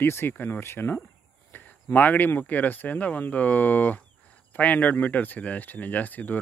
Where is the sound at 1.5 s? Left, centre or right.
Left.